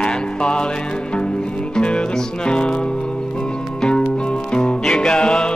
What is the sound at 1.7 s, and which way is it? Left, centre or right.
Music, left.